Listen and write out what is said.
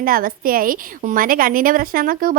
അവസ്ഥയായി. ഉമ്മാന്റെ കണ്ണിന്റെ പ്രശ്നം എന്നൊക്കെ.